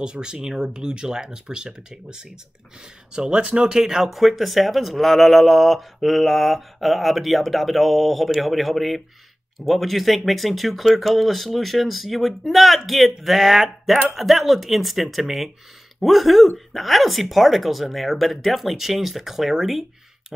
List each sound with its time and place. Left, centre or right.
0.0 s speech: centre